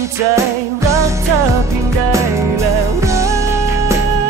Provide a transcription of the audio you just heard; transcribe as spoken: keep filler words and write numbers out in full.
ใจรักเธอเพียงใดและรัก